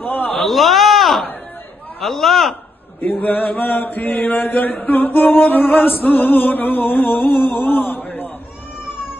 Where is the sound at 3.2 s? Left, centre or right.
Left.